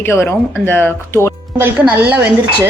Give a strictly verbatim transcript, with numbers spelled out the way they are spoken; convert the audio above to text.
வரும் அந்த தோல். உங்களுக்கு நல்லா வெந்துருச்சு.